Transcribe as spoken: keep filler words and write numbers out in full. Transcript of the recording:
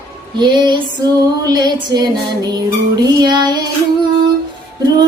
యేసు లేచెనని రూఢియాయెను.